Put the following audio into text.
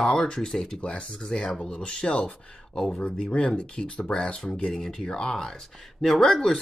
Dollar Tree safety glasses because they have a little shelf over the rim that keeps the brass from getting into your eyes. Now, regular